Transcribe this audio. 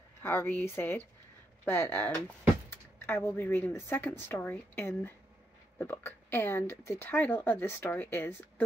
however you say it. But I will be reading the second story in the book. And the title of this story is The